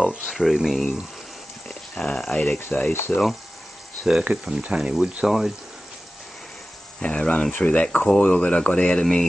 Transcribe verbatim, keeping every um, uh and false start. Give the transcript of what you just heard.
Volts through me uh, eight X A cell circuit from Tony Woodside, uh, running through that coil that I got out of me.